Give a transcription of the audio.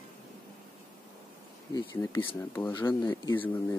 Видите, написано: «Блаженные изгнанные».